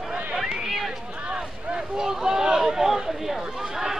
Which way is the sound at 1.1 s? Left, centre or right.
Right.